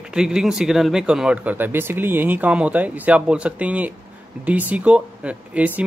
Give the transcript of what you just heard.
Triggering signal में convert करता है। बेसिकली यही काम होता है। इसे आप बोल सकते हैं ये डीसी को एसी।